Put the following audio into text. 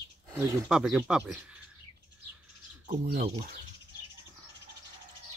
Ay, que empape, que empape. Como el agua.